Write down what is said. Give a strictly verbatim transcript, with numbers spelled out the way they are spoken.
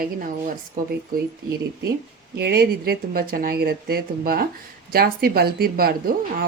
ನಾವು ಒರೆಸ್ಕೋಬೇಕು. ಈ ರೀತಿ ಎಳೆದಿದ್ರೆ ತುಂಬ ಚೆನ್ನಾಗಿರುತ್ತೆ. ತುಂಬ ಜಾಸ್ತಿ ಬಲ್ತಿರಬಾರ್ದು. ಆ.